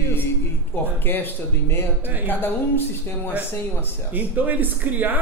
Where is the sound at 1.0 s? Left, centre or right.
Left.